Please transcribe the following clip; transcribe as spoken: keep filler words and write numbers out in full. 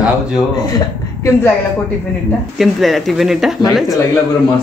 ଆଉ ଯୋ। କେମିତି ଲାଗିଲା କୋ ଟିଫିନଟା? କେମିତି ଲାଗିଲା ଟିଫିନଟା? ଭଲ? ଲାଗିଲା ପୁରା ମସ୍ତ।